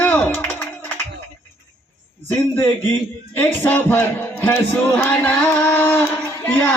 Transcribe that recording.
जिंदगी एक सफर है सुहाना। या।